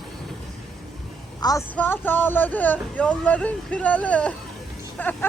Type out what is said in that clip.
Asfalt ağladı. Yolların kralı.